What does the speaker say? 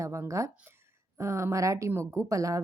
ಲವಂಗ, ಮರಾಠಿ ಮೊಗ್ಗು, ಪಲಾವ್.